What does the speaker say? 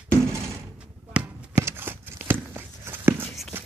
Just keep.